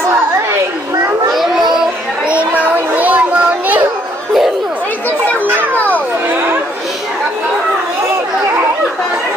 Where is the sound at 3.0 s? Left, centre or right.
Right.